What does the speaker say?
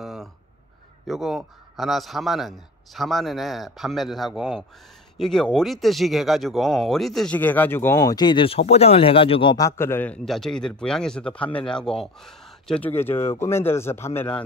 요거 하나 4만원, 4만원에 판매를 하고, 이게 5리터씩 해가지고 저희들 소포장을 해가지고 밖을 이제 저희들 부양에서도 판매를 하고 저쪽에 저 꾸맨들에서 판매를.